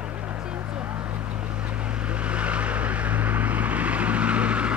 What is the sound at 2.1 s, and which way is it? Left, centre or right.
Vehicle, right.